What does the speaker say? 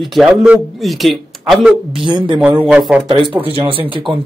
Y que hablo bien de Modern Warfare 3 porque yo no sé en qué